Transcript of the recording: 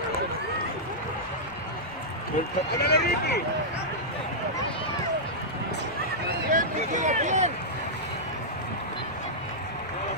Háblale, Ricky. Bien, Ricky, bien.